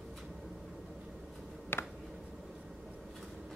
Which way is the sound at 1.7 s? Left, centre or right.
Left.